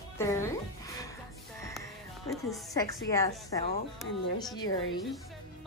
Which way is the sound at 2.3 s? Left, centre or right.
Centre.